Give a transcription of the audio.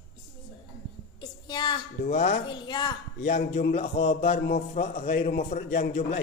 Ismiyah. Dua. Fi'liyah. Yang jumlah khobar mufrad ghairu mufrad yang jumlah.